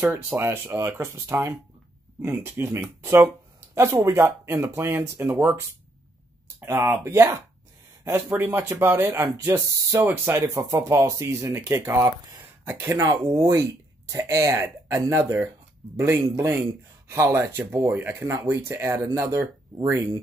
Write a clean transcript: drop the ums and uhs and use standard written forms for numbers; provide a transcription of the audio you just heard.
Slash Christmas time. Excuse me. So that's what we got in the plans, in the works. But yeah, that's pretty much about it. I'm just so excited for football season to kick off. I cannot wait to add another bling bling holla at your boy. I cannot wait to add another ring.